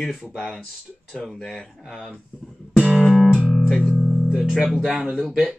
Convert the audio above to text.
Beautiful balanced tone there. Take the treble down a little bit.